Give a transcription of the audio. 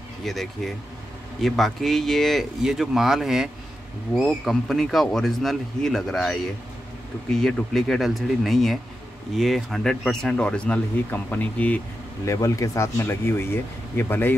ये देखिए, ये बाकी ये जो माल है वो कंपनी का ओरिजिनल ही लग रहा है ये, क्योंकि ये डुप्लीकेट LCD नहीं है, ये 100% ओरिजिनल ही कंपनी की लेबल के साथ में लगी हुई है। ये भले ही।